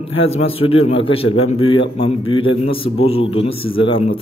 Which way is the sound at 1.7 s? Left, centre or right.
Left.